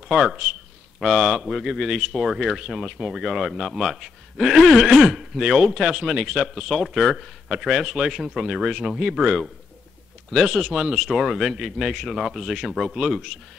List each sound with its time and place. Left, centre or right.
0.1 s speech: centre